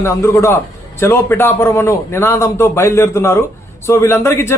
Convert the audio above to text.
అందరూ కూడా చలో పిఠాపురం అను నినాదంతో బయలుదేరుతున్నారు. సో వీళ్ళందరికీ.